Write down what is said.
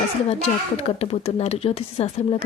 రాశుల వారు జాక్పాట్ కొట్టబోతున్నారు. జ్యోతిష శాస్త్రంలో.